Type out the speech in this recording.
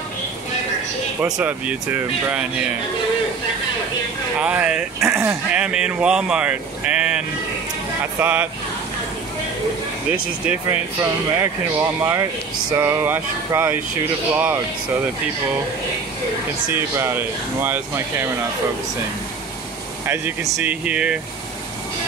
What's up, YouTube? Brian here. I am in Walmart and I thought this is different from American Walmart, so I should probably shoot a vlog so that people can see about it. And why is my camera not focusing? As you can see here,